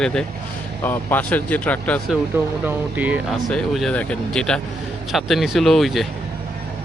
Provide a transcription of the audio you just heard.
দেয়। পাশের যে ট্রাকটা আছে ওইটাও মোটামুটি আছে। ওই যে দেখেন যেটা ছাড়তে নিছিল ওই যে।